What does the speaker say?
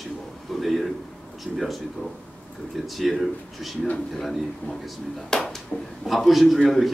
또 내일 준비할 수 있도록 그렇게 지혜를 주시면 대단히 고맙겠습니다. 바쁘신 중에도 이렇게.